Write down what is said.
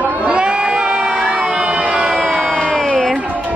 Yay!